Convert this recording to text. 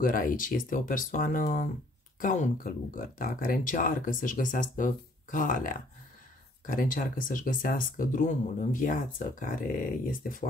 Aici este o persoană ca un călugăr, da? Care încearcă să-și găsească calea, care încearcă să-și găsească drumul în viață, care este foarte